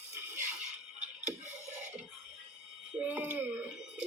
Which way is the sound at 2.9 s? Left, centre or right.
Centre.